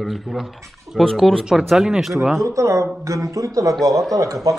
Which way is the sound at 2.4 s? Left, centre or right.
Right.